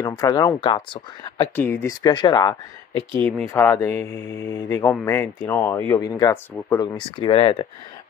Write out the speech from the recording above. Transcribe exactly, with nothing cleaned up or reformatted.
Non fregherà un cazzo, a chi dispiacerà e chi mi farà dei, dei commenti, no? Io vi ringrazio per quello che mi scriverete.